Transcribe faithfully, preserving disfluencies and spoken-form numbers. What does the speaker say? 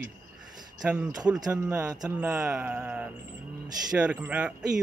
تندخل تن تن نشارك مع اي.